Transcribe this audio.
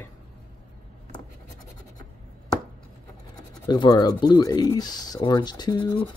Looking for a blue ace, orange 2.